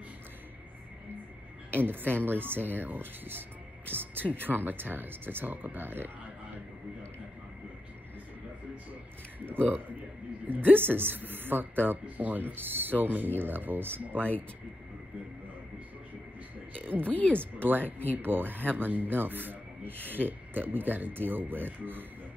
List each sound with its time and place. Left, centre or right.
2.1 s speech: right
9.5 s a man's voice: right
16.7 s speech: right
17.0 s speech: left
17.4 s speech: right